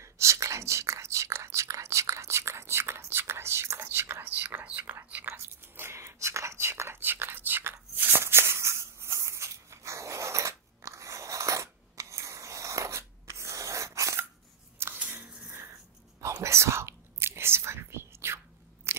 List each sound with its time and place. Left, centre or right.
0.0 s whispering: right
7.7 s a sound: right
15.0 s scissors: right
16.2 s whispering: right
18.9 s biting: right